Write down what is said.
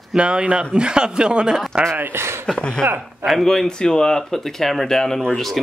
No, you're not feeling it? All right. I'm going to put the camera down and we're just going